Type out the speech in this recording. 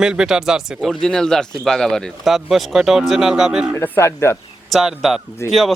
Milk better jersey তো? Original jersey বাঘাবাড়ির। দাঁত বয়স কয়টা অরিজিনাল গাভীর? এটা 4 দাঁত। 4 দাঁত। কি অবস্থা?